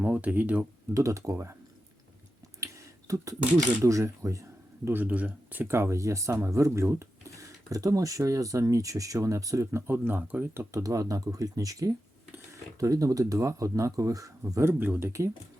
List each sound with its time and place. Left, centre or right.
0.0 s speech: right
0.9 s speech: right
2.6 s a sound: right
3.8 s speech: right
5.0 s speech: right
5.6 s speech: right
9.7 s speech: right
10.7 s speech: right